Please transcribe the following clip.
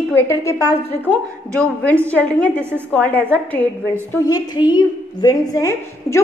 Equator के पास देखो जो विंड्स चल रही हैं, this is called as a trade winds. तो ये थ्री विंड्स हैं जो।